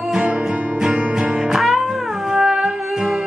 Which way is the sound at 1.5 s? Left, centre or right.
Centre.